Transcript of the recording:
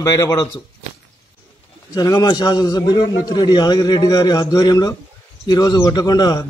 బయటపడవచ్చు. జనగామ శాసనసభ్యులు ముత్తిరెడ్డి యాదగిరిరెడ్డి గారి ఆధ్వర్యంలో ఈరోజు వడ్లకొండ